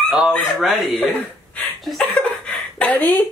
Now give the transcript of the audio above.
Oh, I was ready. Just ready?